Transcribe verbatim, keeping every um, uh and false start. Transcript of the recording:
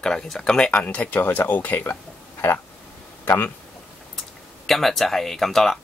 㗎啦，其實咁你 untick 咗佢就 OK 啦，係啦。咁今日就係咁多啦。